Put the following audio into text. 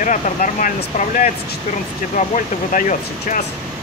Генератор нормально справляется, 14,2 вольта выдает. Сейчас.